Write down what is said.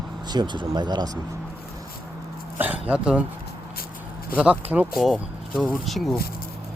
시금치 좀 많이 갈았습니다. 여하튼 부다닥 해놓고 저 우리 친구.